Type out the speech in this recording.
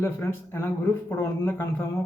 இல்லை ஃப்ரெண்ட்ஸ். ஏன்னா குரூப் போட வந்தால் கன்ஃபார்மாக.